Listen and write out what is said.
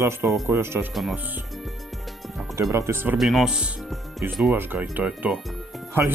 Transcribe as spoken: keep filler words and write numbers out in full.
Zašto ovo ko još čačka nos? Ako te, brate, svrbi nos, izduvaš ga i to je to. Ali.